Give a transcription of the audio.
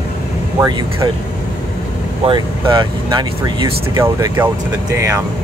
Where the 93 used to go to the dam.